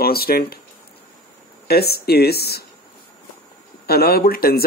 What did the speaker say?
Constant. S is allowable tensile.